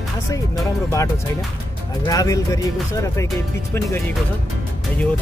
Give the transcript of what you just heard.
खासै नराम्रो बाटो छैन, ग्राभेल गरिएको छ र कहीँ कहीँ पिच पनि गरिएको छ। यो।